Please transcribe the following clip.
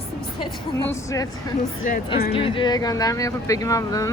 Nusret. Nusret. Eski videoya gönderme yapıp Begüm ablanın.